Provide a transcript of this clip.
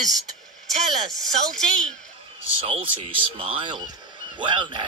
Tell us, Salty. Salty smiled. Well, now.